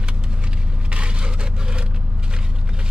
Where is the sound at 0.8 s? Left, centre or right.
Right.